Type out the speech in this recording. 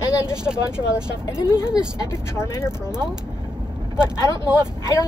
And then just a bunch of other stuff. And then we have this epic Charmander promo, but I don't know if, I don't